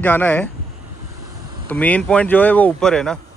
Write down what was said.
जाना है तो मेन पॉइंट जो है वो ऊपर है ना।